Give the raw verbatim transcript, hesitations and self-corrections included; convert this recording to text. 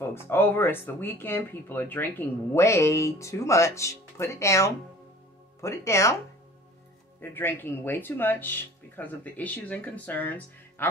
Folks over. It's the weekend. People are drinking way too much. Put it down. Put it down. They're drinking way too much because of the issues and concerns.